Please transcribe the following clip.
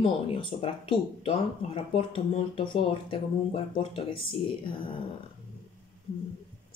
Soprattutto, un rapporto molto forte, comunque un rapporto che si